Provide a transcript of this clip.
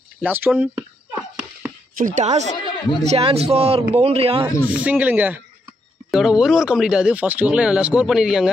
Last one, full toss, chance for பவுண்ட்ரியா? சிங்கிளுங்க. இதோட ஒரு over complete ஆகுது. ஃபர்ஸ்ட் ஓவரில் நல்லா ஸ்கோர் பண்ணியிருக்காங்க.